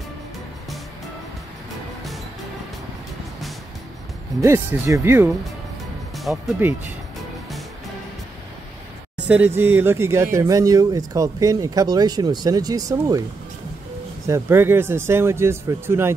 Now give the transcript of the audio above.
And this is your view of the beach. Synergy, looking at their menu, it's called Pin in collaboration with Synergy Samui. They have burgers and sandwiches for $2.99.